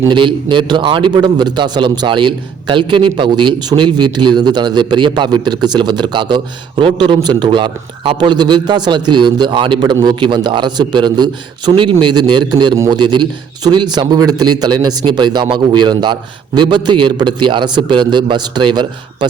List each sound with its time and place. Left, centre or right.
0.0 s a man's voice: centre